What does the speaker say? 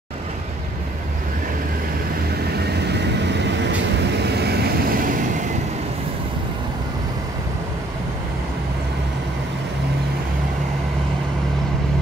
(no speech)